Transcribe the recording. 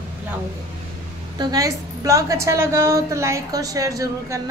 लाऊंगी। तो guys blog अच्छा लगा हो तो लाइक और शेयर ज़रूर करना।